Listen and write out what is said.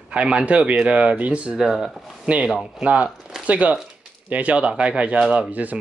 还蛮特别的零食的内容。那这个等一下我打开看一下到底是什么。